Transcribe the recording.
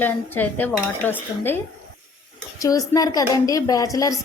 నుంచి అయితే వాటర్ వస్తుంది. చూస్తున్నారు కదండి, బ్యాచిలర్స్.